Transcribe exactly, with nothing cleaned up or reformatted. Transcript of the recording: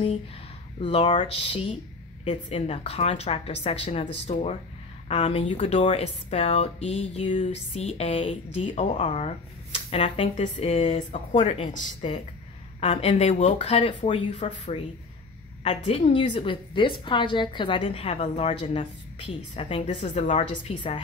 Large sheet. It's in the contractor section of the store. Um, and Eucador is spelled E U C A D O R. And I think this is a quarter inch thick. Um, and they will cut it for you for free. I didn't use it with this project because I didn't have a large enough piece. I think this is the largest piece I